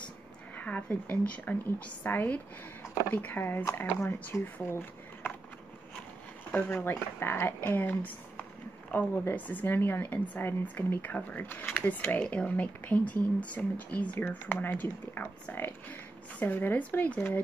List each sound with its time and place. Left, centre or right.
0.6 s a woman's voice: centre
6.5 s a woman's voice: left